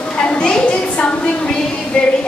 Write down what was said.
And they did something really very